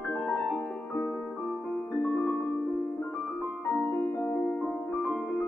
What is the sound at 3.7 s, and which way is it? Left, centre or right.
Music, left.